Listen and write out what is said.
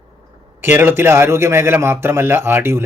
കേരളത്തിലെ ആരോഗ്യമേഖല മാത്രമല്ല ആടി.